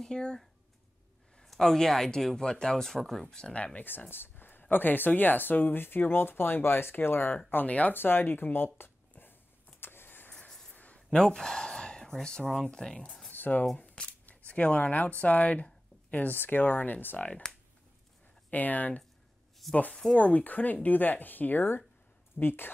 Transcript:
Here? Oh yeah, I do, but that was for groups, and that makes sense. Okay, so yeah, so if you're multiplying by a scalar on the outside, you can Nope, I erased the wrong thing. So scalar on outside is scalar on inside. And before, we couldn't do that here because